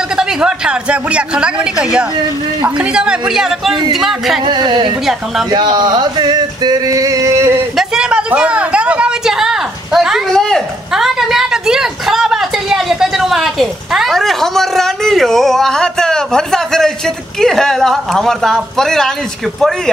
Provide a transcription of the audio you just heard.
तभी घर ठाढ़ छै बुढ़िया खड़ा के बेटी कहिया अखनी जब बुढ़िया के कोन दिमाग खराब बुढ़िया के हम नाम याद तेरी। बेसी नहीं बाजू के गाना गाबै छी। हां की भेलै? अहाँ के my के धीरे खराब आ चलि आयल कहि देलहुँ अहाँ के। अरे हमर रानी यो, अहाँ तऽ भनसा करै छियै तऽ की भेल? हमर तऽ अहाँ परी रानी छियै, परी।